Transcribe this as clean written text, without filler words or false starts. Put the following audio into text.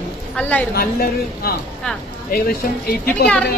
അല്ലായിരുന്നു. നല്ലൊരു ഏകദേശം 80%